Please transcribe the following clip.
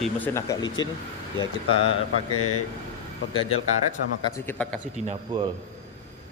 Di mesin agak licin ya, kita pakai pengganjal karet sama kita kasih dinabol.